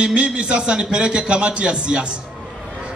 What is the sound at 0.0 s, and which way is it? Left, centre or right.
A man's voice, right.